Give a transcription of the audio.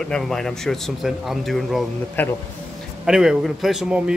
But never mind, I'm sure it's something I'm doing rather than the pedal. Anyway, we're going to play some more music.